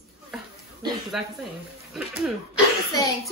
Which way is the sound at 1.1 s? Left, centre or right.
Centre.